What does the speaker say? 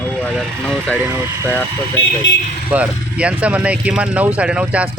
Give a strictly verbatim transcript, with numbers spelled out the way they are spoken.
नऊ हजार, नऊ साडेनऊच्या आसपास जाईल पाहिजे. बरं, यांचं म्हणणं आहे किमान नऊ साडेनऊच्या आसपास.